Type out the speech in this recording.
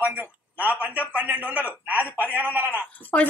నా పందెం 1200, నాది 1500. Or